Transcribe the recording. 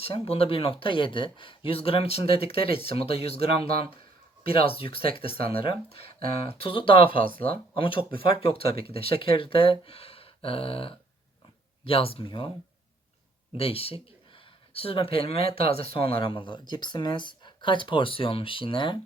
Bunda 1.7. 100 gram için dedikleri için bu da 100 gramdan biraz yüksekti sanırım. Tuzu daha fazla ama çok bir fark yok tabii ki de. Şekeri de yazmıyor. Değişik. Süzme peynir ve taze soğan aromalı cipsimiz. Kaç porsiyonmuş yine?